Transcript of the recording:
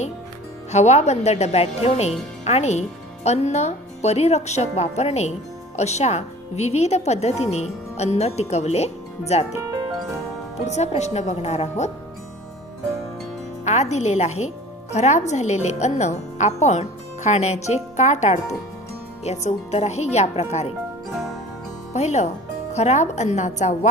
हवाबंद डब्यात ठेवणे आणि अन्न परिरक्षक वापरणे अशा विविध पद्धतीने अन्न टिकवले जाते. पुढचा प्रश्न बघणार आहोत. आ दिलेला आहे, खराब झालेले अन्न आपण खाण्याचे का टाळतो? याचं उत्तर आहे या प्रकारे. पहिलं, खराब अन्नाचा.